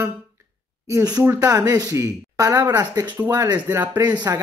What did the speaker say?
insulta a Messi. Palabras textuales de la prensa.